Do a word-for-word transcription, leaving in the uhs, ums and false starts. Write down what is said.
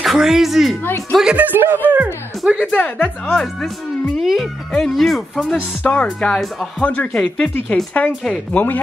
Crazy! Like, look at this number! Look at that! That's us. This is me and you from the start, guys. a hundred K, fifty K, ten K. When we